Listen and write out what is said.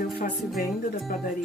Eu faço venda da padaria.